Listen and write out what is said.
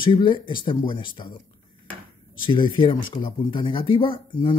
Fusible está en buen estado. Si lo hiciéramos con la punta negativa, no